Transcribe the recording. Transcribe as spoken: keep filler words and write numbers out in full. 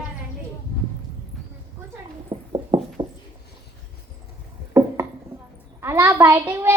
అలా బయటికి.